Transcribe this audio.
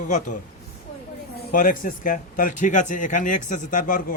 কত? Four x square. তাহলে ঠিক আছে, এখানে এক্স আছে, তার বর্গ।